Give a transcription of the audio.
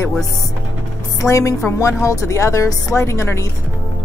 It was slamming from one hull to the other, sliding underneath.